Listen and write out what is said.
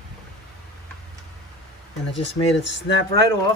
And I just made it snap right off.